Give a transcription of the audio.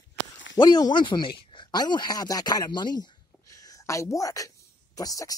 What do you want from me? I don't have that kind of money. I work for 6.